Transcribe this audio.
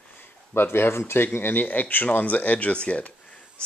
But we haven't taken any action on the edges yet.